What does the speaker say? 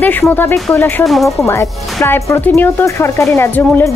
নির্দেশ মোতাবেক কৈলাসহর মহকুমায় প্রায় প্রতিনিয়ত সরকারি ন্যায্য মূল্যের।